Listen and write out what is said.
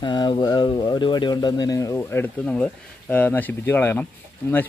ഒരു വടി കൊണ്ടൊന്നിനെ എടുത്ത് നമ്മൾ നശിപ്പിച്ച് കളയണം.